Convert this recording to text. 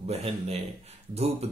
बहन ने धूप।